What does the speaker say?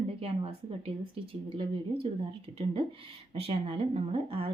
Canvas cut ചെയ്ത് stitch ചെയ്തിട്ടുള്ള video churidar ഇട്ടിട്ടുണ്ട്. പക്ഷേ എന്നാലും നമ്മൾ ആ